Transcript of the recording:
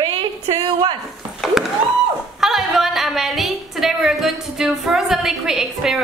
3, 2, 1. Hello everyone, I'm Ellie. Today we are going to do frozen liquid experiment.